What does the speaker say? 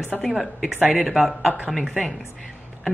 Something about excited about upcoming things.